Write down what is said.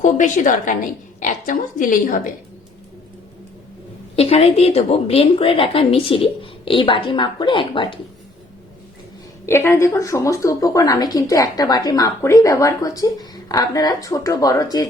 খুব বেশি দরকার নেই, 1 চামচ দিলেই হবে। এখানে দিয়ে দেবো ব্লেন্ড করে রাখা মিছরি, এই বাটি মাপ করে 1 বাটি। এখানে দেখুন সমস্ত উপকরণ আমি কিন্তু একটা বাটি মাপ করেই ব্যবহার করছি। আপনারা ছোট বড় যে